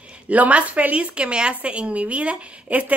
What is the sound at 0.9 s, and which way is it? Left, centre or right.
A woman's voice, right.